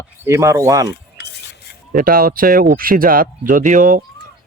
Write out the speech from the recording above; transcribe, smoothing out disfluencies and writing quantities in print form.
MR1। এটা হচ্ছে উপসি জাত, যদিও।